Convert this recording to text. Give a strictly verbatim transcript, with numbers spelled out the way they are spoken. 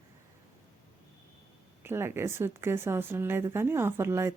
Luggage suit case అవసరం లేదు కానీ ఆఫర్లో అయితే.